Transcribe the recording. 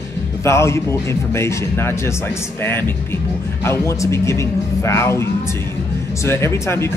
Valuable information, not just like spamming people. I want to be giving value to you so that every time you